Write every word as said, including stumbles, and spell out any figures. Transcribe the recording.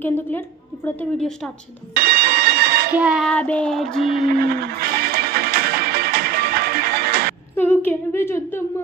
ఇంకెందుకు లేట్, ఇప్పుడైతే video start చేద్దాం. క్యాబేజీ, నాకు క్యాబేజ్ వద్దమ్మా.